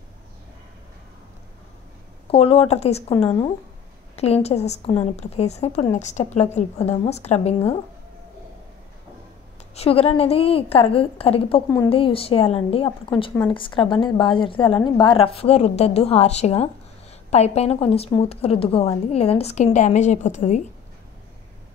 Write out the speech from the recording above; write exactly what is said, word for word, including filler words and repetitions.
Cold water తీసుకున్నాను, clean చేసేసుకున్నాను ఇప్పుడు ఫేస్. ఇప్పుడు నెక్స్ట్ స్టెప్లోకి వెళ్ళిపోదాము, స్క్రబ్బింగ్. షుగర్ అనేది కరగ కరిగిపోక ముందే యూస్ చేయాలండి, అప్పుడు కొంచెం మనకి స్క్రబ్ అనేది బాగా జరుగుతుంది. అలానే బాగా రఫ్గా రుద్దద్దు, హార్ష్గా, పై పైన కొంచెం స్మూత్గా రుద్దుకోవాలి, లేదంటే స్కిన్ డ్యామేజ్ అయిపోతుంది.